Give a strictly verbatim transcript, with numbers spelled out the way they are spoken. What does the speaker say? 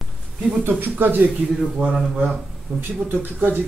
P부터 Q까지의 길이를 구하라는 거야. 그럼 P부터 Q까지.